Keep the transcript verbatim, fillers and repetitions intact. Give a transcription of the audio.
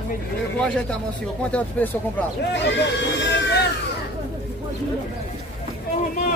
Eu vou ajeitar, meu senhor. Quanto é o preço eu comprar?